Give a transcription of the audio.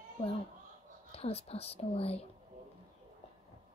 Well, has passed away.